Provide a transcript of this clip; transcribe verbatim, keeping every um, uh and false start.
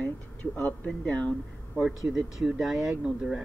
To up and down, or to the two diagonal directions.